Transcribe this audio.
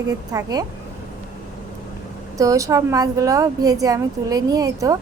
থাকে। তো সব মাছগুলো ভেজে আমি তুলে নিয়ে এই তো।